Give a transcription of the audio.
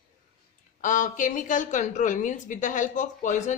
Chemical control means with the help of poison.